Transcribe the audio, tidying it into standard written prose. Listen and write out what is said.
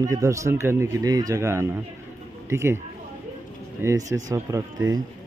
उनके दर्शन करने के लिए ये जगह आना, ठीक है। ऐसे सब रखते हैं।